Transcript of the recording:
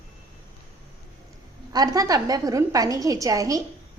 अर्धा तांब्या भरून पाणी घ्यायचे आहे.